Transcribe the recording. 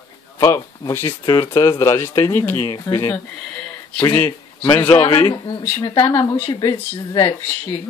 Musi córce zdradzić tajniki. Później mężowi. Śmietana musi być ze wsi.